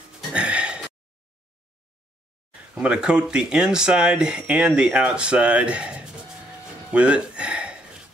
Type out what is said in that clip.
I'm going to coat the inside and the outside with it.